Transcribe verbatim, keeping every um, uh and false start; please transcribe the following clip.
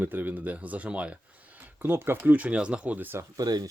Він іде, зажимає. Кнопка включення знаходиться в передній.